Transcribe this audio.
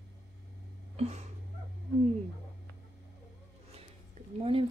Good morning.